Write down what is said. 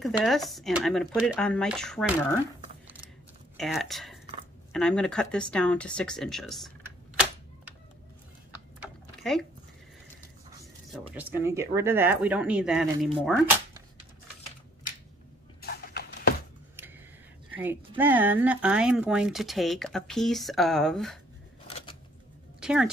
This, and I'm going to put it on my trimmer and I'm going to cut this down to 6 inches. Okay, so we're just going to get rid of that. We don't need that anymore. All right, then I'm going to take a piece of tear and